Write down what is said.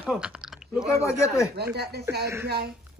Look how I get weh. When that deh side dry,